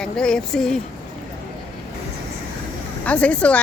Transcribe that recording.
งเด้อ FC เอาสวยๆ